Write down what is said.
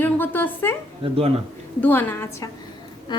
ওজন কত আছে? এটা 2 আনা। 2 আনা, আচ্ছা।